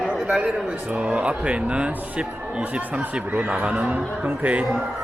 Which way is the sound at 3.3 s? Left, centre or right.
Right.